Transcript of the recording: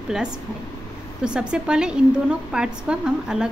Plus 5। तो सबसे पहले इन दोनों पार्ट्स को हम अलग